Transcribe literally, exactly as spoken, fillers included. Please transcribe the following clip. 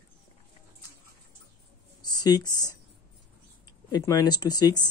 six eight minus two six.